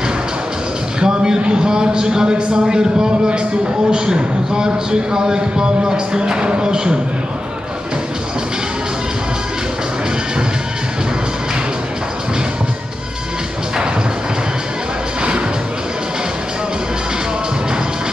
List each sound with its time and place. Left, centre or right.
1.0 s speech: right